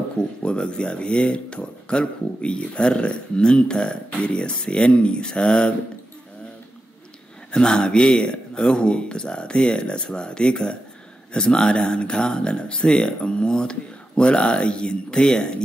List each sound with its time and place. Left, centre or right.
0.2 s speech: left
7.5 s speech: centre